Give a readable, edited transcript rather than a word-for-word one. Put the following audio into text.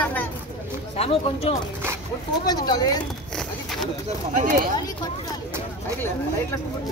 కొంచెం.